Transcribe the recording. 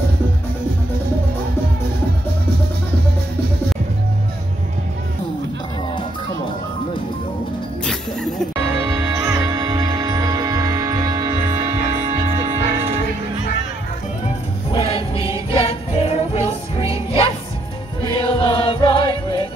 Oh, come on. No, you don't. When we get there, we'll scream, yes! We'll arrive with.